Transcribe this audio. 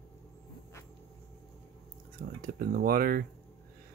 So I dip it in the water.